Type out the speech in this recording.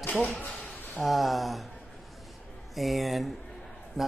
And not.